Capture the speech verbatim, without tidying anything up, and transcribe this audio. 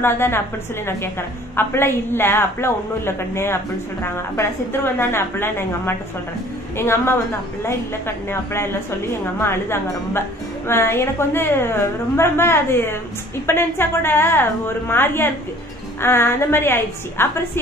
தானே அப்படின்னு சொல்லி நான் கேட்கறேன். அப்பெல்லாம் இல்ல, அப்பெல்லாம் ஒன்றும் இல்லை கண்ணு அப்படின்னு சொல்றாங்க. அப்ப நான் செத்துருவேன் தானே அப்பெல்லாம் நான் எங்க அம்மாட்ட சொல்றேன். எங்க அம்மா வந்து அப்பெல்லாம் இல்லை கண்ணு அப்பெல்லாம் இல்லை சொல்லி எங்க அம்மா அழுதாங்க ரொம்ப. எனக்கு வந்து ரொம்ப ரொம்ப அது இப்ப நினைச்சா கூட ஒரு மாதிரியா இருக்கு, அந்த மாதிரி ஆயிடுச்சு. அப்புறம்.